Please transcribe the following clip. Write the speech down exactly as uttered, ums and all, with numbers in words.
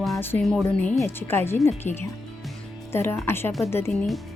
सुई मोडू नये याची काळजी नक्की घ्या. तर अशा पद्धतीने.